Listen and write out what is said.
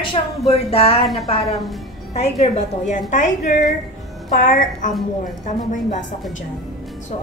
Siyang borda na parang tiger ba to? Yan, tiger par amor. Tama ba yung basa ko dyan? So,